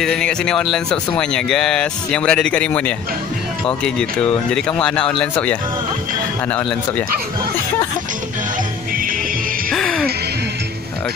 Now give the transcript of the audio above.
Ini ke sini online shop semuanya, guys. Yang berada di Karimun ya. Oke gitu. Jadi kamu anak online shop ya? Anak online shop ya?